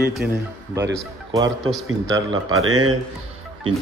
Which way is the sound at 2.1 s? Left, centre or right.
Right.